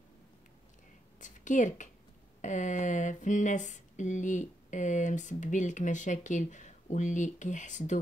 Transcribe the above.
تفكيرك في الناس اللي مسببين لك مشاكل واللي كيحسدوك.